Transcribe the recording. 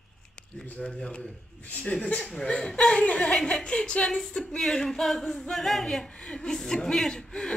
Bir güzel yalıyor. Bir şey de çıkmıyor. Aynen. Şu an hiç sıkmıyorum. Fazlası zarar ya. Hiç sıkmıyorum.